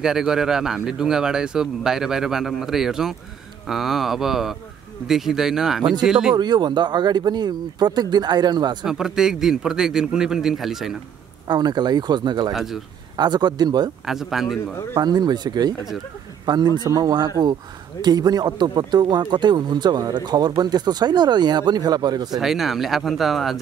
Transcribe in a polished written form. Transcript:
कार्य गरेर अब हामीले डुङ्गाबाट यसो बाहिर बाहिरबाट मात्रै हेर्छौँ, अब देखिँदैन। हामी तपाईँहरू योभन्दा अगाडि पनि प्रत्येक दिन आइरहनु भएको छ? प्रत्येक दिन, कुनै पनि दिन खाली छैन आउनका लागि, खोज्नका लागि। हजुर। आज कति दिन भयो? आज 5 दिन भयो। 5 दिन भइसक्यो है? हजुर। 5 दिनसम्म उहाँको केही पनि अत्तो पत्तो, उहाँ कतै हुनुहुन्छ भनेर खबर पनि त्यस्तो छैन र यहाँ पनि फेला परेको छैन। हामीले आफन्त।